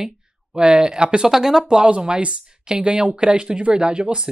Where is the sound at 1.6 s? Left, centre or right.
Right.